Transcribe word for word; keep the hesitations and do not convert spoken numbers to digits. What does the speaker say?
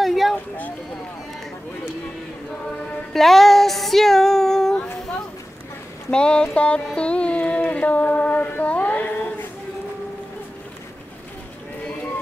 You. Bless you. May the Lord bless.